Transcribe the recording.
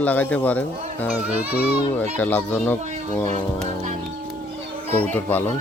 লাগাইতে পারেন, যেহেতু একটা লাভজনক কবুতর পালন।